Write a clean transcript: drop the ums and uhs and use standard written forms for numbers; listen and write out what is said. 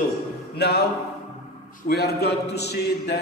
So now we are going to see